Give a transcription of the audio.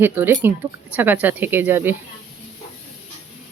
ভেতরে কিন্তু কাঁচা কাঁচা থেকে যাবে।